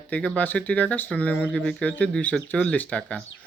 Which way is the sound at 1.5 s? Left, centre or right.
Centre.